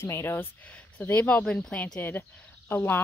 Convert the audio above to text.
Tomatoes. So they've all been planted along.